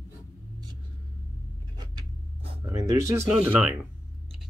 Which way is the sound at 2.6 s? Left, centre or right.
Centre.